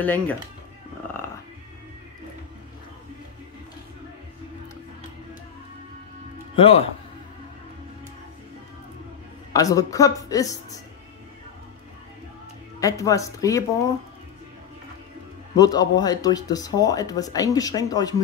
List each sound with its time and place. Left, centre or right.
0.0 s speech: centre
6.5 s speech: left
9.5 s speech: centre
12.8 s speech: centre
15.5 s speech: centre